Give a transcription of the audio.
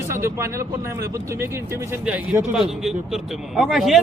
सांगतो, पाण्याला कोण नाही म्हणत, पण तुम्ही एक इंटिमेशन द्या की बाजून करतोय म्हणून. अहो का हे.